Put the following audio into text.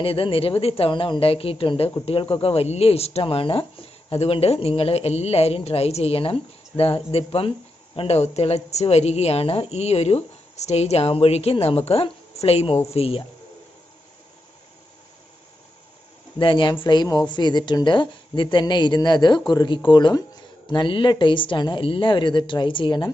ഞാനിത് നിരവധി തവണ ഉണ്ടാക്കിയിട്ടുണ്ട്. കുട്ടികൾക്കൊക്കെ വലിയ ഇഷ്ടമാണ്. അതുകൊണ്ട് നിങ്ങൾ എല്ലാവരും ട്രൈ ചെയ്യണം. ഇതിപ്പം കണ്ടോ, തിളച്ച് വരികയാണ്. ഈ ഒരു സ്റ്റേജ് ആകുമ്പോഴേക്കും നമുക്ക് ഫ്ലെയിം ഓഫ് ചെയ്യാം. ഇതാ ഞാൻ ഫ്ലെയിം ഓഫ് ചെയ്തിട്ടുണ്ട്. ഇതിൽ തന്നെ ഇരുന്നത് കുറുകിക്കോളും. നല്ല ടേസ്റ്റാണ്. എല്ലാവരും ഇത് ട്രൈ ചെയ്യണം.